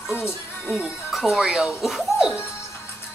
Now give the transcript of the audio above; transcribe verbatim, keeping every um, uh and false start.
Ooh, ooh, choreo. Ooh.